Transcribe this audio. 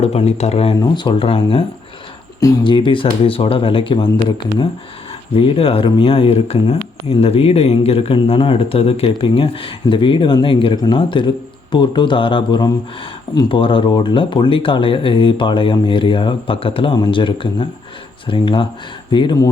பண்ணி தர்றேன்னு சொல்கிறாங்க. இபி சர்வீஸோட விலைக்கு வந்திருக்குங்க. வீடு அருமையாக இருக்குங்க. இந்த வீடு எங்கே இருக்குன்னு தானே அடுத்தது கேட்பீங்க. இந்த வீடு வந்து எங்கே இருக்குன்னா, திருப்பூர் டு தாராபுரம் போகிற ரோட்டில் பொல்லிக்காளைப்பாளையம் ஏரியா பக்கத்தில் அமைஞ்சிருக்குங்க. சரிங்களா? வீடு 3.